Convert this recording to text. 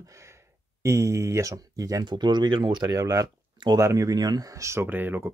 Y eso, y ya en futuros vídeos me gustaría hablar o dar mi opinión sobre lo que